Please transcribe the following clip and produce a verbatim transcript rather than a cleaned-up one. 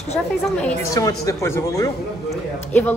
Já fez um mês. E seu antes e depois evoluiu? Evoluiu.